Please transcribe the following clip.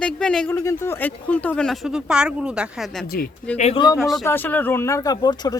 দেখবেন এগুলো কিন্তু খুলতে হবে না, শুধু পাড়গুলো দেখায় দেন। জি, এগুলো মূলত আসলে রন্নার কাপড়, ছোট।